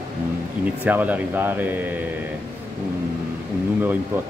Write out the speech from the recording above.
Iniziava ad arrivare un numero importante.